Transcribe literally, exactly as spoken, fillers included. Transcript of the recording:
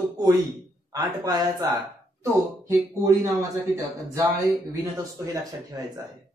कोळी, आठ पायाचा, तो हे कोळी नावाचा कीटक जाळे विणत असतो, हे लक्षात ठेवायचं आहे.